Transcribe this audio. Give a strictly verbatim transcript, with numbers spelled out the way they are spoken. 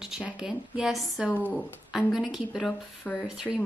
To check in. Yes, so I'm gonna keep it up for three months.